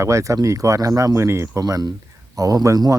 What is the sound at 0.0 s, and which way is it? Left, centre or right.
Speech, right.